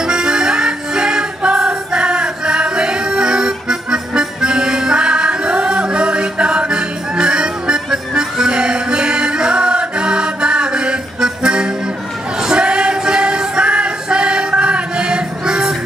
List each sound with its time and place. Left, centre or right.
0.0 s music: centre